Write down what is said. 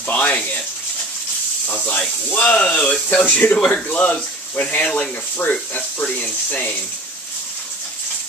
Buying it, I was like, whoa, it tells you to wear gloves when handling the fruit. That's pretty insane.